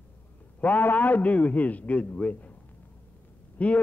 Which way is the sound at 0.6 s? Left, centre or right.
Left.